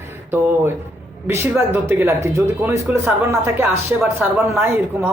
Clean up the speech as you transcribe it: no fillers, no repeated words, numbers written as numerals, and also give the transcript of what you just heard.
তো বেশিরভাগ ধরতে গেলে আর কি, যদি কোনো স্কুলে সার্ভার না থাকে, আসছে বাট সার্ভার নাই এরকম।